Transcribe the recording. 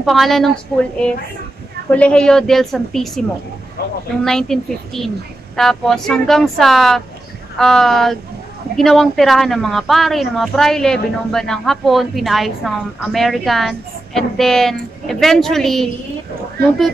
Pangalan ng school is Colegio del Santisimo noong 1915. Tapos hanggang sa ginawang tirahan ng mga pare, ng mga praile, binomba ng Hapon, pinaayos ng Americans. And then, eventually, noong